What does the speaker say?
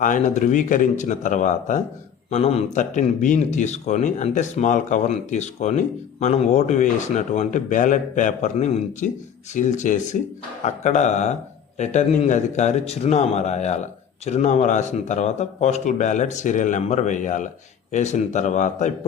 ఆయన ధృవీకరించిన తర్వాత మనం 13Bని తీసుకొని, అంటే స్మాల్ కవర్ని తీసుకొని, మనం ఓటు వేసినటువంటి బ్యాలెట్ పేపర్ని ఉంచి సీల్ చేసి అక్కడ రిటర్నింగ్ అధికారి చిరునామా రాయాలి. చిరునామా రాసిన తర్వాత postal ballot serial number వేయాలి. వేసిన తర్వాత ఇప్పుడు.